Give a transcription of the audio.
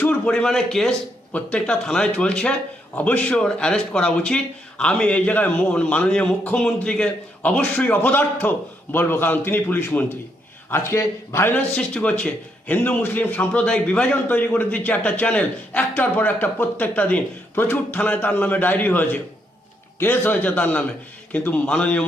প্রচুর পরিমাণে কেস প্রত্যেকটা থানায় চলছে, অবশ্যই ওর অ্যারেস্ট করা উচিত। আমি এই জায়গায় মাননীয় মুখ্যমন্ত্রীকে অবশ্যই অপদার্থ বলবো, কারণ তিনি পুলিশ মন্ত্রী। আজকে ভায়োলেন্স সৃষ্টি করছে, হিন্দু মুসলিম সাম্প্রদায়িক বিভাজন তৈরি করে দিচ্ছে একটা চ্যানেল, একটার পর একটা প্রত্যেকটা দিন। প্রচুর থানায় তার নামে ডায়েরি হয়েছে, কেস হয়েছে তার নামে, কিন্তু মাননীয়।